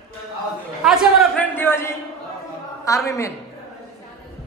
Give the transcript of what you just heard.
આ છે મારા ફ્રેન્ડ દેવાજી, આર્મી મેન.